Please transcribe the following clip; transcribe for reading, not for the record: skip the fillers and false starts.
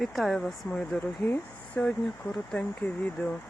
Вітаю вас, мої дорогі! Сьогодні коротеньке відео.